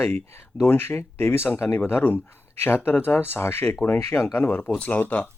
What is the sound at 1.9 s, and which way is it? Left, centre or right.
Speech, left.